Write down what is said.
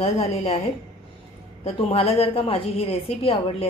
झालेले आहेत. तर तुम्हाला जर का माझी ही रेसिपी आवडली